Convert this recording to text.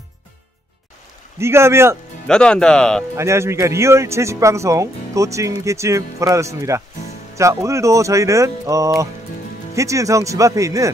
네가 하면 나도 한다. 안녕하십니까. 리얼 채식방송 도찐 개찐 브라더스입니다. 자, 오늘도 저희는 개찐성 집 앞에 있는